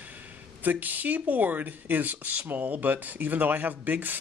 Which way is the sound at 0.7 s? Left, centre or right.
Right.